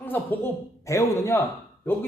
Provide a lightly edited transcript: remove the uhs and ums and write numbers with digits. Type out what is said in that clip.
항상 보고 배우느냐? 여기.